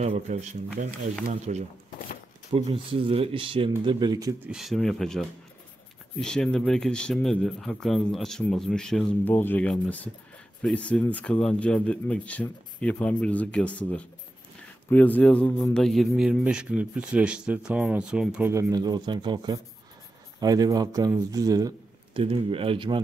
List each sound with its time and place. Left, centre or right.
0.0 s speech: right
2.5 s speech: right
4.5 s a man's voice: centre; by 22.9 s right